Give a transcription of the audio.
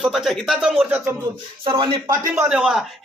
स्वतःच्या हिताचा मोर्चा समजून सर्वांनी पाठिंबा द्यावा.